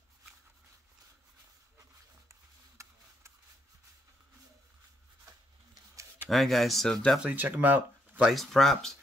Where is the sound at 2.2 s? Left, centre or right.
Right.